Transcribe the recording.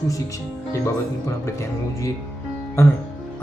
શું શીખશે એ બાબતનું પણ આપણે ધ્યાન હોવું જોઈએ. અને.